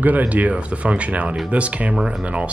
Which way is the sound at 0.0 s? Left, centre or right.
Right.